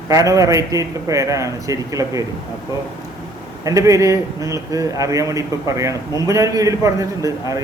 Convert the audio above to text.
കാരണം വെറൈറ്റി ആയിട്ടുള്ള പേരാണ് ശരിക്കുള്ള പേര്. അപ്പോൾ എന്റെ പേര് നിങ്ങൾക്ക് അറിയാൻ വേണ്ടി ഇപ്പോൾ പറയാണ്. മുമ്പ് ഞാൻ വീഡിയോയിൽ പറഞ്ഞിട്ടുണ്ട്.